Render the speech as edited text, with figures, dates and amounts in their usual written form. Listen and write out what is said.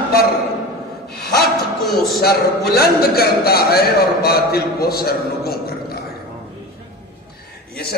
पर हक को सरबुलंद करता है और बातिल को सरनुगूं करता है। ये।